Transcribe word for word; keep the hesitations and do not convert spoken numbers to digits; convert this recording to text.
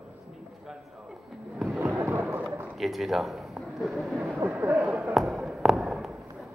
Geht wieder.